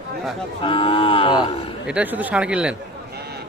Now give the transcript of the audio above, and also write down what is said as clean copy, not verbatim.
হ্যাঁ। ও, এটাই শুধু ষাঁড় কিনলেন?